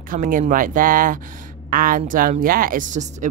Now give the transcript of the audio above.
Coming in right there. And yeah, it